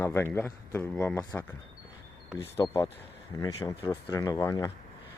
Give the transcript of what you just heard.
Na węglach to by była masakra. Listopad, miesiąc roztrenowania.